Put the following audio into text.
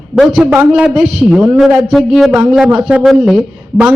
বলছে বাংলাদেশি, অন্য রাজ্যে গিয়ে বাংলা ভাষা বললে।